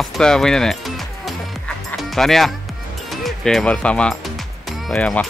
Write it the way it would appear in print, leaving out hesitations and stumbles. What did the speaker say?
Master punya ni. Tahniah. Okey, bersama saya.